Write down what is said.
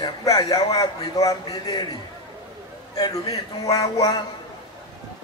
Nígbà yà wá pé tó wá ń bi léèrè, ẹlòmíì tún wá wá.